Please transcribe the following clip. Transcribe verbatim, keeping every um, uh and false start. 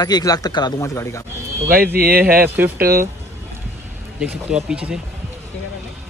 एक लाख तक करा दूंगा इस गाड़ी का। तो गाइस ये है स्विफ्ट, देख सकते हो आप पीछे से।